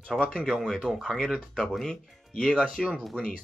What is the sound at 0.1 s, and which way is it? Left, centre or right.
Speech, centre.